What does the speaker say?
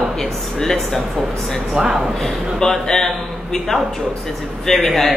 Yes, less than 4%. Wow. Okay. But without drugs, there's a very high